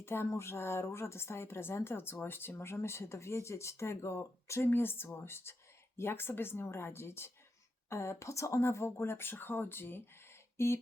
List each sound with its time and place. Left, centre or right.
0.0 s speech: left